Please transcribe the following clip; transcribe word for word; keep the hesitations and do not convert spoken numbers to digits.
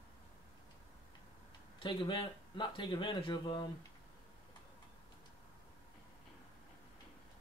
Take advantage, not take advantage of, um...